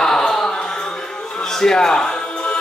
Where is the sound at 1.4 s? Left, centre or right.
Centre.